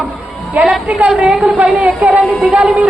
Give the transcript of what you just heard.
Electrical రేకుల పైన ఎక్కారండి, దిగాలి మీరు.